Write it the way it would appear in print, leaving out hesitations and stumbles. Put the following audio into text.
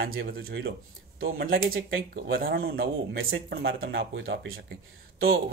સાંજે બધું જોઈ લો તો મને લાગે છે કંઈક વધારાનું નવું મેસેજ પણ મારે તમને આપવું હોય તો આપી શકે. તો.